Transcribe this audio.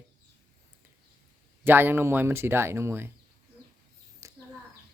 ຢາຫຍັງน้องมวยมันสิได้น้องมวย?